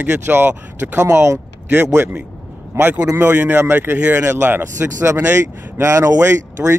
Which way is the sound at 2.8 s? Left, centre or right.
Right.